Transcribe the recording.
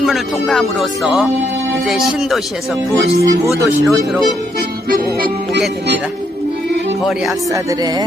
문을 통과함으로써 이제 신도시에서 구도시로 들어오게 됩니다. 거리 악사들의.